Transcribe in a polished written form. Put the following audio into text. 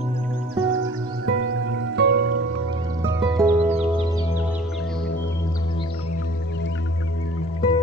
(no speech)